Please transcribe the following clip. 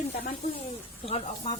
แต่มันเพิ่งถอนออกมา